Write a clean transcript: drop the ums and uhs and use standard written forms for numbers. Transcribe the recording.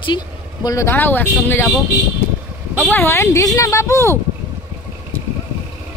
বললো দাঁড়াও একসঙ্গে যাবো। বাবু আর হরেন this না বাবু।